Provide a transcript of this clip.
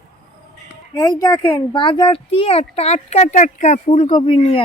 এই দেখেন বাজার দিয়ে টাটকা টাটকা ফুলকপি নিয়ে।